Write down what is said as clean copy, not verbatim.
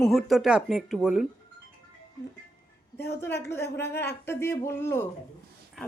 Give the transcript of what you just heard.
মুহূর্তটা আপনি একটু বলুন। দেহ তো রাখলো, দেহ রাখার আগটা দিয়ে বললো।